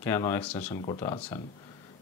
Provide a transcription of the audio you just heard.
কেন এক্সটেনশন করতে আছেন?